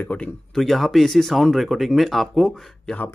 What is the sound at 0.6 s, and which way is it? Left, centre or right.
Speech, centre.